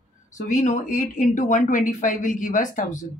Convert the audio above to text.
So we know 8 into 125 will give us 1000.